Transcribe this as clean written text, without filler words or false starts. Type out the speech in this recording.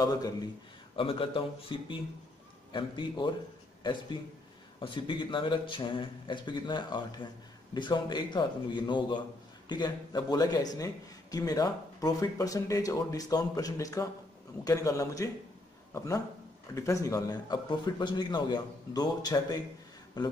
बराबर कर ली। अब मैं करता हूँ CP, MP और SP। और CP कितना मेरा 6 है, SP कितना है 8 है, डिस्काउंट 1 था तो ये 9 होगा, ठीक है। अब बोला क्या इसने कि मेरा प्रॉफिट परसेंटेज और डिस्काउंट परसेंटेज का क्या निकालना है मुझे, अपना डिफरेंस निकालना है। अब प्रॉफिट परसेंटेज कितना हो गया 2 6 पे, मतलब।